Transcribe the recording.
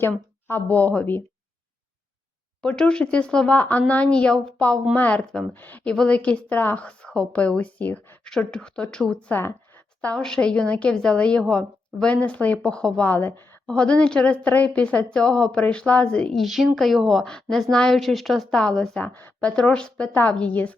А Богові. Почувши ці слова, Ананія впав мертвим, і великий страх схопив усіх, хто чув це. Ставши, юнаки взяли його, винесли і поховали. Години через три після цього прийшла і жінка його, не знаючи, що сталося. Петро ж спитав її: